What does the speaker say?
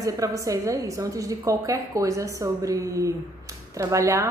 Dizer para vocês é isso, antes de qualquer coisa sobre trabalhar.